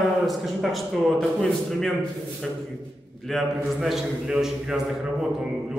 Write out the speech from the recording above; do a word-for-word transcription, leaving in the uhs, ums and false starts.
Скажу так, что такой инструмент, как для предназначенный для очень грязных работ, он в